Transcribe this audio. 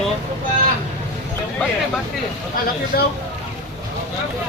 32 32.